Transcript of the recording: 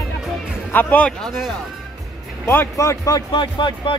A pojď. Pojď, pojď, pojď, pojď, pojď, pojď.